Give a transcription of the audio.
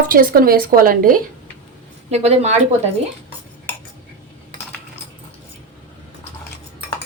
Of చేసుకొని వేసుకోవాలండి, లేకపోతే మాడిపోతుంది.